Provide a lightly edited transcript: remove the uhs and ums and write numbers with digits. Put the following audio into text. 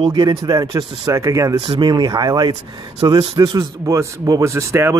We'll get into that in just a sec. Again, this is mainly highlights. So this was what was established.